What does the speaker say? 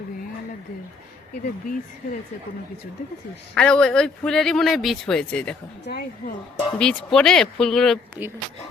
ভেঙে গেল দে। এটা বীজ ফেলেছে কোনো কিছু, দেখেছিস? আরে ওই ওই ফুলেরই মনে হয় বীজ হয়েছে, দেখো। যাই হোক। বীজ পড়ে ফুলগুলো।